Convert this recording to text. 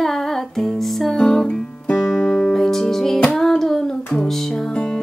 Atenção, noites virando no colchão.